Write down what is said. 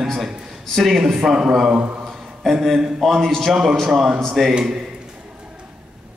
Like sitting in the front row, and then on these jumbotrons, they